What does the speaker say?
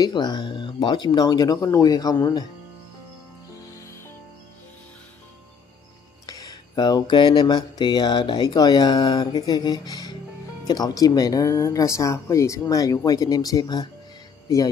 Biết là bỏ chim non cho nó có nuôi hay không nữa nè. Rồi ok anh em ha, thì để coi cái tổ chim này nó ra sao, có gì sáng mai Vũ quay cho anh em xem ha. Bây giờ.